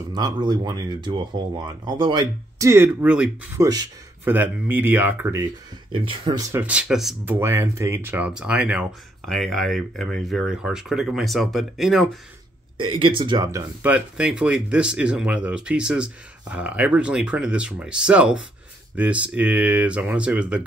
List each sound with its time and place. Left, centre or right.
0.1 s speech: centre
6.6 s speech: centre
12.7 s speech: right
13.8 s speech: centre